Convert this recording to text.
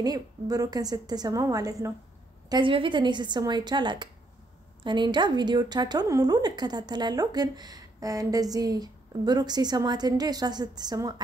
እኔ ብሩክን ስትስመው ማለት ነው። ከዚህ በፊት እኔ ስትስመው አይቼ አላቅም። እኔ እንጃ ቪዲዮቻቸውን ሙሉ እከታተላለሁ፣ ግን እንደዚህ ብሩክ ሲስማት እንጂ እሷ ስትስመው።